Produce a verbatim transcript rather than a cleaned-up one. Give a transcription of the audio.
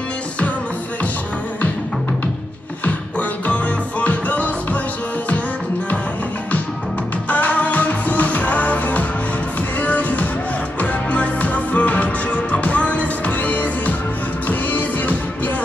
Me some affection. We're going for those pleasures in the night. I want to love you, feel you, wrap myself around you. I wanna squeeze you, please you, yeah.